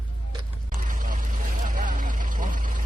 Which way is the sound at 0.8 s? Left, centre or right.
Right.